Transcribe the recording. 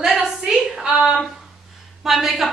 Let us see. My makeup.